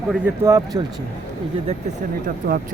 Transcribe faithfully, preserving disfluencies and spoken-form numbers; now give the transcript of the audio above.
করি যে তোয়াব চলছে, এই যে দেখতেছেন এটা তোয়াব।